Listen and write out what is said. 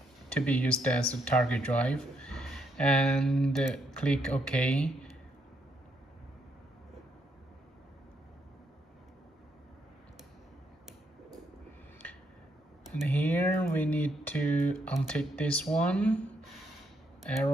To be used as a target drive, and click OK. And here we need to untick this one.